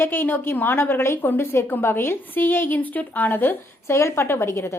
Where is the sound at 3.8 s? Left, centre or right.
Left.